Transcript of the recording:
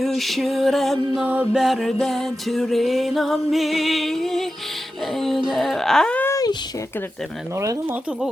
You should have known better than to lean on me. And you never. 아이 새끼들 때문에 노래도 못하고.